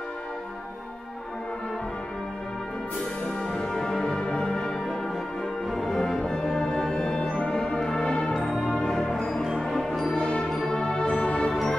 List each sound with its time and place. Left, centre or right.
3.5 s music: centre
5.7 s music: centre
7.4 s brass instrument: centre
9.1 s music: centre
10.1 s music: centre